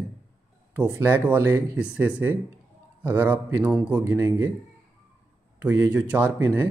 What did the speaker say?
तो फ्लैट वाले हिस्से से अगर आप पिनों को गिनेंगे तो ये जो 4 पिन है।